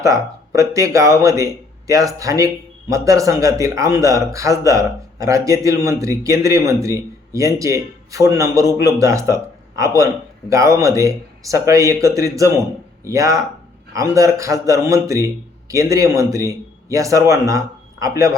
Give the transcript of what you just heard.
आता प्रत्येक गावामध्ये त्या स्थानिक मतदारसंघातील आमदार, खासदार, राज्यातील मंत्री, केंद्रीय मंत्री यांचे फोन नंबर उपलब्ध असतात. आपण गावामध्ये सकाळी एकत्रित जमून या आमदार, खासदार, मंत्री, केंद्रीय मंत्री या सर्वांना आपल्या.